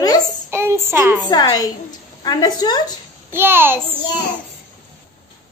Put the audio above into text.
Is inside. Inside. Understood? Yes. Yes.